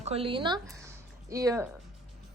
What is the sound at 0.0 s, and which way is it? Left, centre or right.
Speech, centre.